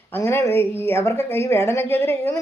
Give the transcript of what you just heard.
അങ്ങനെ ഈ അവർക്ക് ഈ വേടനൊക്കെതിരെ.